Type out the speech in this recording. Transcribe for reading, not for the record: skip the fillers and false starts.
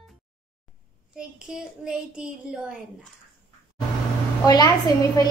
Thank you, Lady Lorena. Hola, estoy muy feliz.